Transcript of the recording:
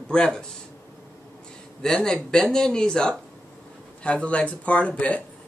Brevis. Then they bend their knees up, have the legs apart a bit.